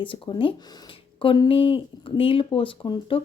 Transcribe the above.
వేసుకొని కొన్ని నీళ్ళు పోసుకుంటూ.